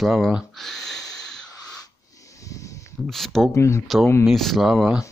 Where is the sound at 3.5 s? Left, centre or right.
Left.